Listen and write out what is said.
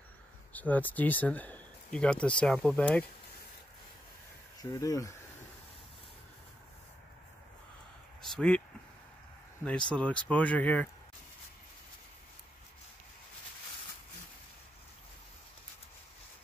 So that's decent. You got the sample bag? Sure do. Sweet. Nice little exposure here.